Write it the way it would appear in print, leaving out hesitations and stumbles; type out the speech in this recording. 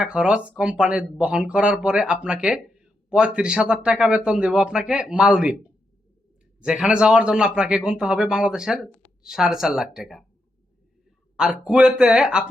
খরচ কোম্পানি বহন করার পরে আপনাকে 35,000 টাকা বেতন দেব আপনাকে মালদ্বীপ, যেখানে যাওয়ার জন্য আপনাকে গুনতে হবে বাংলাদেশের 4.5 লাখ টাকা। আর কুয়েতে।